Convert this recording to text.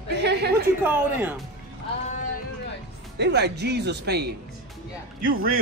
What you call them? I don't know. They like Jesus fans. Yeah. You real.